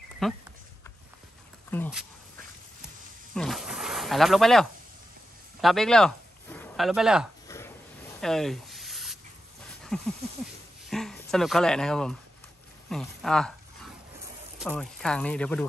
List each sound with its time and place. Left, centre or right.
0.2 s speech: centre
1.7 s speech: centre
3.3 s snake: centre
5.6 s speech: centre
7.4 s a sound: centre
9.9 s speech: centre
14.6 s speech: centre